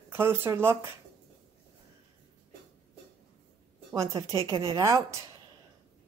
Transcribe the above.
Closer look once I've taken it out.